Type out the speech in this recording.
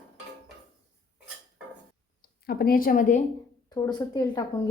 आपण याच्यामध्ये थोडंसं तेल टाकून.